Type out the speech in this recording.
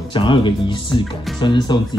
想要有个仪式感，算是送自己。